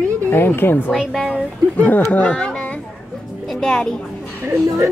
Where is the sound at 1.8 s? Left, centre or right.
Left; by 3.9 s centre.